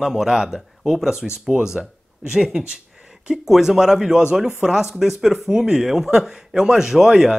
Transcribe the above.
Namorada ou para sua esposa? Gente, que coisa maravilhosa! Olha o frasco desse perfume, é uma joia.